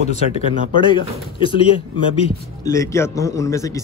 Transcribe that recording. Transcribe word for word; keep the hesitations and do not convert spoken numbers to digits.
तो सेट करना पड़ेगा, इसलिए मैं भी लेके आता हूँ उनमें से किसी।